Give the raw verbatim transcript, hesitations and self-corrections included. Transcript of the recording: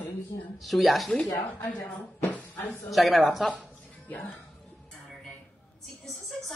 We can. Should we actually? Yeah, I'm down. I'm so. Should I get my laptop? Yeah. Saturday. See, this is exactly.